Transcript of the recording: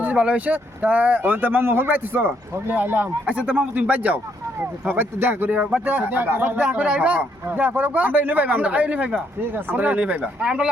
ভালো হয়েছে তা। ও তা মামু হক রাইতেছ? হগলে আইলাম। আচ্ছা, তা মামু তুমি বাইর যাও, হ্যাঁ, বাইর দেখা করে। দেখা করে আইবা, দেখা করে। আমরা এনে পাইবা, আমরা এনে পাইবা। ঠিক আছে। আমরা এনে পাইবা। আমরা।